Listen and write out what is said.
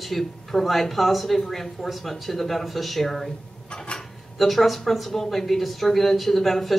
To provide positive reinforcement to the beneficiary. The trust principal may be distributed to the beneficiary.